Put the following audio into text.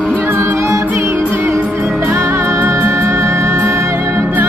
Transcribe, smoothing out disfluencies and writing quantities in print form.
You love me just a lie.